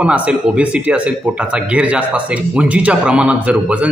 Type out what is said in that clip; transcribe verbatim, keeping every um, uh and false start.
असेल, ओबेसिटी असेल, पोटाचा घेर जास्त असेल, उंचीच्या प्रमाणात जर वजन.